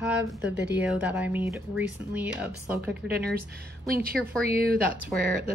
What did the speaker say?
Have the video that I made recently of slow cooker dinners linked here for you. That's where the